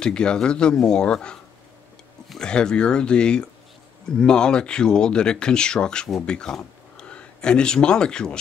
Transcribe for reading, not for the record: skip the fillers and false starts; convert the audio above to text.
Together, the more heavier the molecule that it constructs will become. And it's molecules.